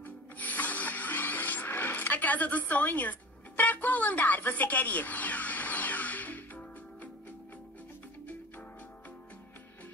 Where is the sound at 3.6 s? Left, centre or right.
Left.